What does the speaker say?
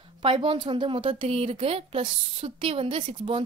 By bonds வந்து மொத்தம் 3 இருக்குது, ப்ளஸ் சுற்றி வந்து 6 பாண்ட்ஸ்.